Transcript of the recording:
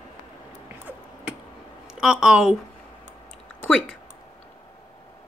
Uh-oh. Quick.